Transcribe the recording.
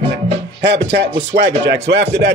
Habitat was Swagger Jack. So after that